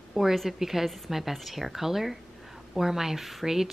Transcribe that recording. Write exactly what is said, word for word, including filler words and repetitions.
Or is it because it's my best hair color? Or am I afraid